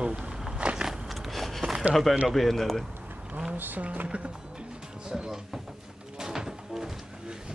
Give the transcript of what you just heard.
I better not be in there then. Settle on.